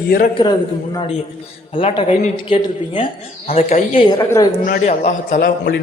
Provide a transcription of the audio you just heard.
இறக்குறதுக்கு முன்னாடியே அல்லாட்ட கை நீட்டி கேட்டிருப்பீங்க. அந்த கையை இறக்குறதுக்கு முன்னாடி அல்லாஹ் தஆலா உங்களின்